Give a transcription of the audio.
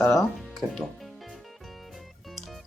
তারা খেত।